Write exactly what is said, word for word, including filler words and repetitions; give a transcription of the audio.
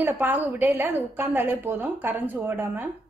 இல்லை பாகு விடையில அது உட்காந்தாலே போதும், கரைஞ்சி ஓடாமல்.